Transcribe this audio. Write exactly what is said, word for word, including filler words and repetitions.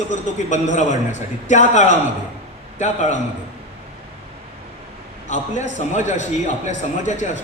करतो की बंधारा भरण्यासाठी. त्या काळामध्ये त्या काळामध्ये आपल्या समाजाशी, आपल्या समाजाच्या.